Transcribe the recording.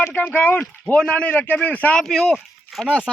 વાટકામ ખાવું, હોનાની રકેબી સા પીવું અને.